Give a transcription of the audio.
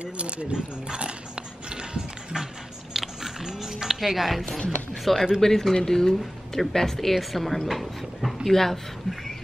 Okay guys, so everybody's gonna do their best ASMR move. You have.